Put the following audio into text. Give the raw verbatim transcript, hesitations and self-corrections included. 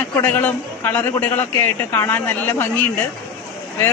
കുടകളും colour കുടകളൊക്കെ ആയിട്ട് കാണാൻ നല്ല ഭംഗിയുണ്ട്. വേറെ.